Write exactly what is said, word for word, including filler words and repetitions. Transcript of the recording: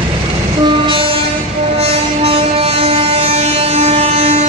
(no speech)